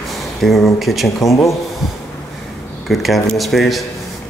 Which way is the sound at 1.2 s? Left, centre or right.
Left.